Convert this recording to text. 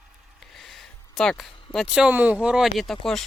Так, на цьому городі також.